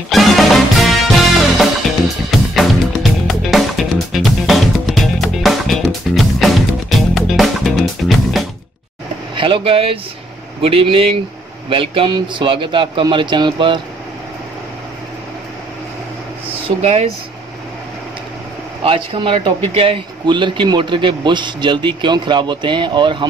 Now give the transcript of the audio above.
Hello guys, good evening, welcome, स्वागत है आपका हमारे चैनल पर। सो गाइस, आज का हमारा टॉपिक है कूलर की मोटर के बुश जल्दी क्यों ख़राब होते हैं और हम।